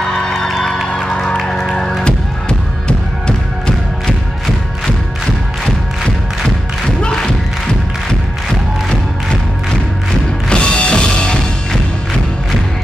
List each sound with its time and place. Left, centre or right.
0.3 s music: centre
1.1 s music: centre
2.9 s music: left
7.0 s thump: centre
10.5 s music: left